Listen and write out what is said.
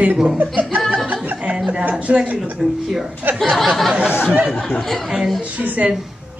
Table. And she was actually looking here. And she said,